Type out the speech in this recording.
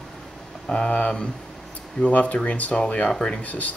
You will have to reinstall the operating system.